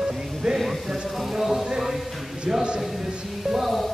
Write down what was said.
David Vince Walker's 17:06, 12.530 Justin 15:12.